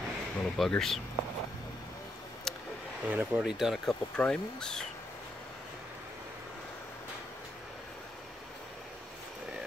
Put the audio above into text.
Little buggers. And I've already done a couple primings.